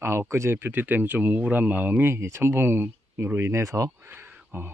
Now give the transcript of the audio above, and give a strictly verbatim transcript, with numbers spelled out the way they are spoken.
아, 엊그제 뷰티 때문에 좀 우울한 마음이 이 천봉으로 인해서 어,